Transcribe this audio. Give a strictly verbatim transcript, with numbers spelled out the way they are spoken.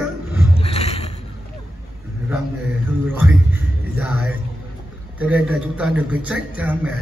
Răng này hư rồi, già. Cho nên là chúng ta đừng có trách cha mẹ.